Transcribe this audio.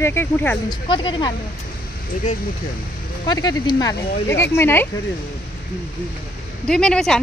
एक एक मुठी हालिदिन्छु। कति कतिमा हाल्नु? एक एक मुठी हाल्नु। कति कति दिनमा हाल्ने? एक एक महिना है? 2 महिनापछि।